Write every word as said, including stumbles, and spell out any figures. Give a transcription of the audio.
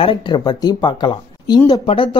டைரக்டரை பற்றி பார்க்கலாம். இந்த படத்தை.